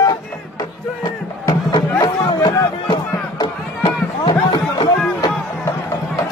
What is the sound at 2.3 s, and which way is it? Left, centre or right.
Music, left.